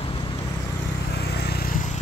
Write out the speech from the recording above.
(no speech)